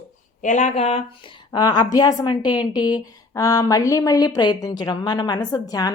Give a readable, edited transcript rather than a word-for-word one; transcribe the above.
ఎలాగా? అభ్యాసం అంటే ఏంటి? మళ్ళీ మళ్ళీ ప్రయత్నించడం. మన మనసు ధ్యానం.